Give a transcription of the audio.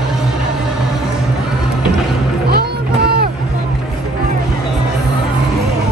Oliver!